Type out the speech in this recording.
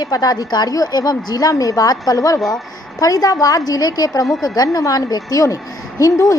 पदाधिकारियों एवं जिला मेवात, पलवल व फरीदाबाद जिले के प्रमुख गणमान्य व्यक्तियों ने हिंदू।